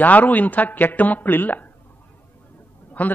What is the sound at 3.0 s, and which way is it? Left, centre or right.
Speech, left.